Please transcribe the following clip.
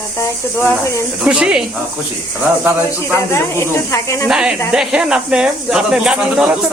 একটু দোয়া করেন। খুশি? হ্যাঁ, খুশি। তারা একটু টান দিলে খুশি দাদা, একটু থাকেন। না, দেখেন আপনি গাভী নড়াচড়া।